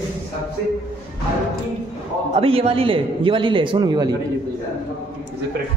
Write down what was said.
अबे ये वाली ले, ये वाली ले, सुन ये वाली।